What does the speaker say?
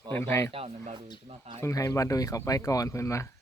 เพิ่นให้ เจ้านั่นบ่าวดุยจะมาขาย เพิ่นให้บ่าวดุยเข้าไปก่อนเพิ่นว่า